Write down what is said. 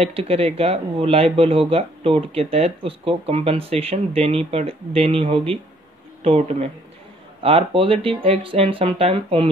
Act करेगा वो liable होगा टोर्ट के तहत, उसको कंपनसेशन देनी होगी टोर्ट में। Are positive acts and sometime.